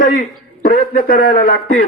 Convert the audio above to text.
प्रयत्न करायला लागतील.